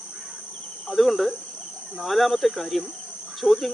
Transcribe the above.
അതുകൊണ്ട് നാലാമത്തെ കാര്യം, ചോദ്യം.